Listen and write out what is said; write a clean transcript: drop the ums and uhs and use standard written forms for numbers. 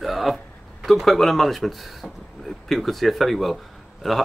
I've done quite well in management. People could say very well. And